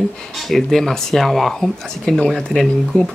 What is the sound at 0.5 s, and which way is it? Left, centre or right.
Speech, centre.